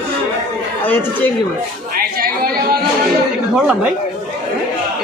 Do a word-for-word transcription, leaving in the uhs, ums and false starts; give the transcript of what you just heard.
আর এই হচ্ছে চিংড়ি মাছ। একটু ধরলাম ভাই।